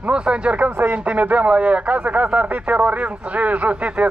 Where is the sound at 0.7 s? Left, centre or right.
Right.